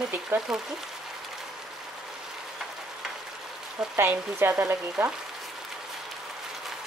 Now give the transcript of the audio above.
दिक्कत होगी और टाइम भी ज़्यादा लगेगा।